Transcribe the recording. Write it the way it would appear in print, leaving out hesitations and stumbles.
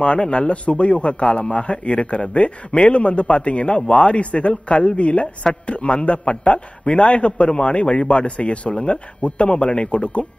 நல்ல சுபயோக காலமாக இருக்கிறது. மேலும் வந்து பாத்தீங்கன்னா வாரிசுகள் கல்வியில சற்று மந்தப்பட்டால் விநாயக பெருமானை வழிபாடு செய்ய சொல்லுங்கள், உத்தம பலனை கொடுக்கும்.